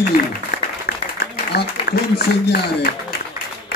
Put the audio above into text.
A consegnare.